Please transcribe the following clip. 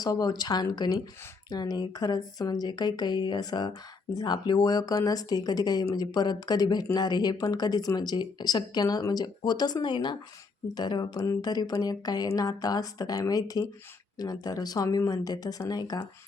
स्वभाव छान कनी. आणि खरंच म्हणजे काही काही असं आपली ओळख नसते कधी काही, म्हणजे परत कधी भेटणार आहे हे पण कधीच म्हणजे शक्य म्हणजे होतच नाही ना. तर पण तरी पण एक काय नातं असतं काय माहिती. तर स्वामी म्हणते तसं नाही का.